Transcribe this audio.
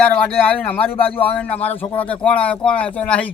વાગે આવીને અમારી બાજુ આવે ને અમારો છોકરો કે કોણ આવ્યો, કોણ આવ્યો, તો નાહી.